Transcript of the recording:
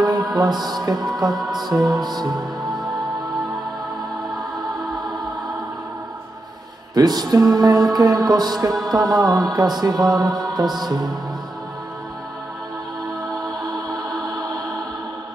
Lasket katseesi. Pystyn melkein koskettamaan käsivarttasi.